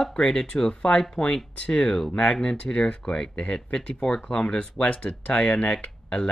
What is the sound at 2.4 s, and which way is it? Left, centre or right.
Speech, left.